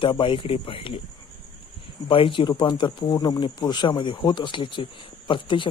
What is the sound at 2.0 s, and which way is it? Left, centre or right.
Speech, left.